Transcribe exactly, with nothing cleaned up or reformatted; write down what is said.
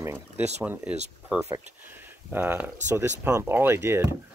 This one is perfect. Uh, so this pump, all I did